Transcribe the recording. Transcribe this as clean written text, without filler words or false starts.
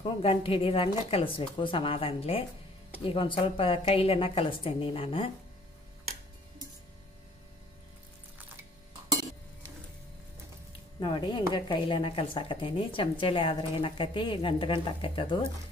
ಗಂಟು ಹಿಡಿದಂಗೆ ಕಲಿಸ್ಬೇಕು ಸಮಾಧಾನಲೆ. ಈಗ ಒಂದು ಸ್ವಲ್ಪ ಕೈಲೇನ ಕಲಿಸ್ತೇನೆ ನಾನು. ನೋಡಿ, ಹಿಂಗೆ ಕೈಲೇನ ಕಲ್ಸಾಕತ್ತೇನಿ. ಚಮಚಲೆ ಆದ್ರೆ ಏನಾಕತಿ, ಗಂಟು ಗಂಟು ಆಕೈತೆ ಅದು.